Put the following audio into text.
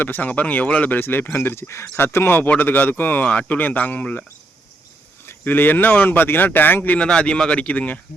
அங்கே பாருங்கள் எவ்வளோ பெரிய சிலேபி வந்துருச்சு. சத்து மாவு போட்டதுக்கு அதுக்கும் அட்டுலையும் தாங்க முடியல. இதில் என்ன ஒன்றுன்னு பார்த்தீங்கன்னா டேங்க் கிளீனர் தான் அதிகமாக கடிக்குதுங்க.